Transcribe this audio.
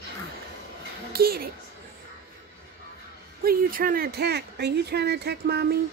Get it. What are you trying to attack? Are you trying to attack mommy?